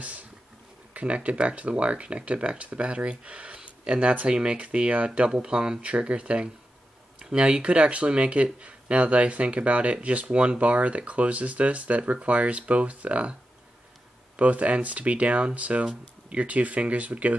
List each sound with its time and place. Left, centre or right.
0.9 s speech: right